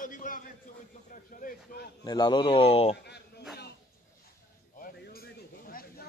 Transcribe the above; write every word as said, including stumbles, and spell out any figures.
Nella loro.